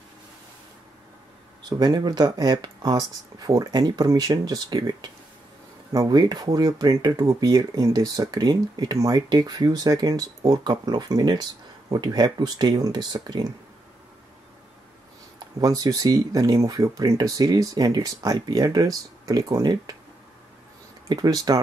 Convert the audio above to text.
So whenever the app asks for any permission, just give it. Now wait for your printer to appear in this screen. It might take few seconds or couple of minutes, but you have to stay on this screen. Once you see the name of your printer series and its IP address, click on it. It will start.